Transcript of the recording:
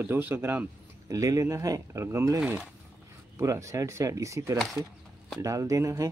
200 ग्राम ले लेना है और गमले में पूरा साइड साइड इसी तरह से डाल देना है।